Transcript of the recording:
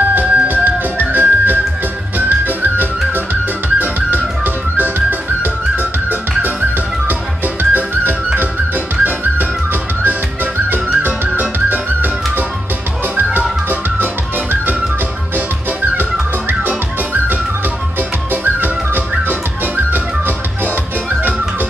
(no speech)